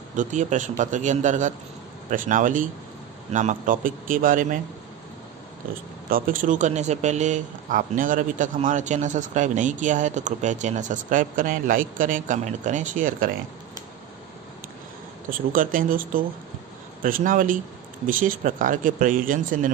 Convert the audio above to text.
द्वितीय प्रश्न पत्र के अंतर्गत प्रश्नावली नामक टॉपिक के बारे में। तो टॉपिक शुरू करने से पहले आपने अगर अभी तक हमारा चैनल सब्सक्राइब नहीं किया है तो कृपया चैनल सब्सक्राइब करें, लाइक करें, कमेंट करें, शेयर करें। तो शुरू करते हैं दोस्तों। प्रश्नावली विशेष प्रकार के प्रयोजन से।